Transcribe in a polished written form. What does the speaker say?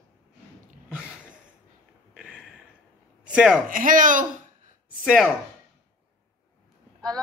Sel. Hello. Sel.